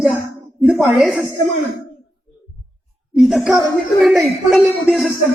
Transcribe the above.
ഇത് പഴയ സിസ്റ്റമാണ്. ഇതൊക്കെ അറിഞ്ഞിട്ട് വേണ്ട, ഇപ്പോഴല്ലേ പുതിയ സിസ്റ്റം.